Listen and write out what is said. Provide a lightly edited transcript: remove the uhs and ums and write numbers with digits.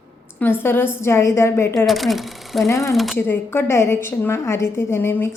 સરસ જાળીદાર બેટર આપણે બનાવવાનું છે. તો એક જ ડાયરેક્શનમાં આ રીતે તેને મિક્સ.